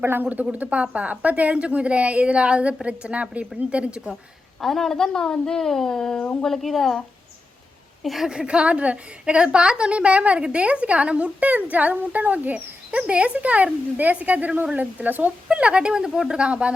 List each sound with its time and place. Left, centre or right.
0.2 s speech: right
0.5 s a woman's voice: right
1.5 s a woman's voice: right
4.6 s a woman's voice: centre
6.5 s a woman's voice: centre
8.0 s a woman's voice: centre
8.3 s a woman's voice: right
8.6 s a woman's voice: right
12.9 s a woman's voice: right
15.4 s a woman's voice: right
16.4 s a woman's voice: right